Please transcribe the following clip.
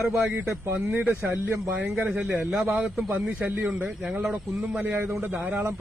ഭാഗിട്ട് പന്നിയുടെ ശല്യം ഭയങ്കര ശല്യം. എല്ലാ ഭാഗത്തും പന്നി ശല്യമുണ്ട്. ഞങ്ങളുടെ അവിടെ കുന്നും മലയായതുകൊണ്ട് ധാരാളം.